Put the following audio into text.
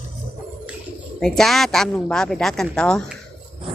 ไปจ้าตามลุงบ่าวไปดักกันต่อ